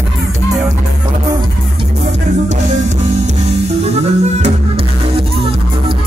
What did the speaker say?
Todo,